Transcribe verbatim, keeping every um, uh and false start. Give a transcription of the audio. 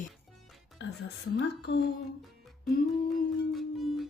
А за смаком. М.